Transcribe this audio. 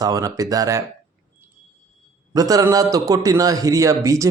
ಸಾವನ್ನಪ್ಪಿದ್ದಾರೆ. ಮೃತರನ್ನ ತೊಕ್ಕೊಟ್ಟಿನ ಹಿರಿಯ ಬಿಜೆಪಿ.